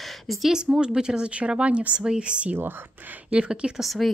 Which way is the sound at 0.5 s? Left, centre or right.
Centre.